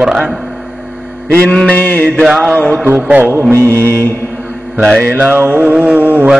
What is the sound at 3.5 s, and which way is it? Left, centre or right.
Mantra, right.